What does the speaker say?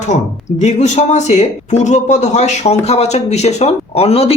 গঠন। দ্বিগু সমাসে পূর্বপদ হয় সংখ্যাবাচক বিশেষণ, অন্যদিকে।